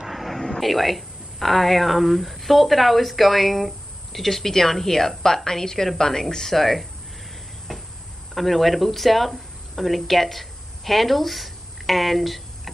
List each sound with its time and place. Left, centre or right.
0.0 s a sound: centre
0.4 s speech: centre
6.5 s speech: centre
8.4 s speech: centre